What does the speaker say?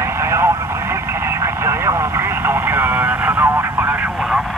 Il doit y avoir le Brésil qui discute derrière en plus, donc ça n'arrange pas la chose. Hein.